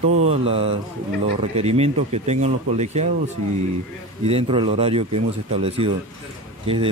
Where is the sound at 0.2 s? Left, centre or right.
Centre.